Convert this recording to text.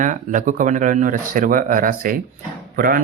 ಲಘು ಕವನಗಳನ್ನು ರಚಿಸಿರುವ ಅರಾಸೆ ಪುರಾಣ.